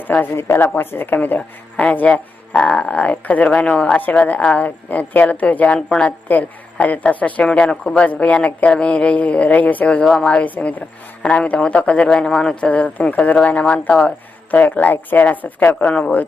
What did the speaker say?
તમારા સુધી પહેલાં પહોંચી શકે મિત્રો. અને જે ખજૂરભાઈનું આશીર્વાદ તેલ હતું, જે અન્નપૂર્ણા તેલ, આજે સોશિયલ મીડિયાનું ખૂબ જ ભયાનક તેલ બની રહ્યું છે એવું જોવામાં આવ્યું છે મિત્રો. અને આ મિત્રો, હું તો ખજૂરભાઈને માનું છું. જો તમે ખજૂરભાઈને માનતા હોય તો એક લાઇક, શેર અને સબસ્ક્રાઈબ કરવાનું.